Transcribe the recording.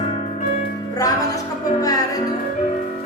Права ножка попереду.